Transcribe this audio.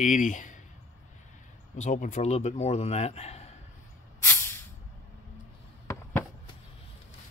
80. I was hoping for a little bit more than that.